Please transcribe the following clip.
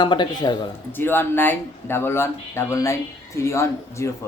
নাম্বারটা একটু শেয়ার করেন। 01911993104।